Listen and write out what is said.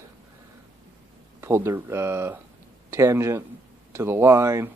Pulled the tangent to the line.